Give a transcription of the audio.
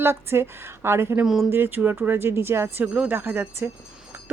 লাগছে। আর এখানে মন্দিরের চূড়া টুড়া যে নিচে আছে ওগুলোও দেখা যাচ্ছে। তো।